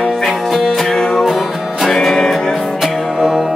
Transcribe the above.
Thing to do with you.